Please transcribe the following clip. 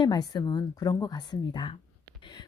말씀은 그런 것 같습니다.